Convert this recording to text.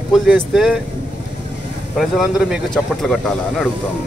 తప్పులు చేస్తే ప్రజలందరూ మీకు చప్పట్లు కొట్టాలా అని అడుగుతాం.